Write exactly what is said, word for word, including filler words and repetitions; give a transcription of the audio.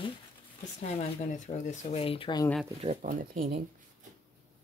This time I'm gonna throw this away, trying not to drip on the painting.